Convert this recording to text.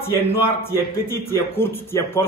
Tu es noir, tu es petit, tu es courte, tu es.